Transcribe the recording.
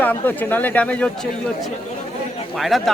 আনতে হচ্ছে, নাহলে ড্যামেজ হচ্ছে, ই হচ্ছে পায়রার।